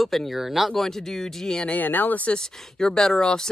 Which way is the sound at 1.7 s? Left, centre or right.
Left.